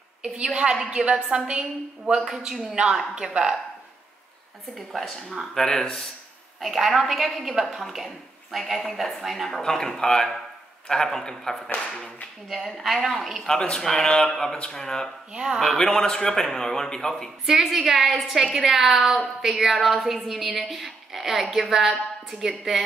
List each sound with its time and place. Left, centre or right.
0.8 s a woman's voice: centre
2.2 s a man's voice: centre
4.7 s a woman's voice: centre
9.6 s a woman's voice: centre
13.5 s speech: centre
15.3 s a man's voice: centre
15.6 s a woman's voice: centre
17.5 s a woman's voice: centre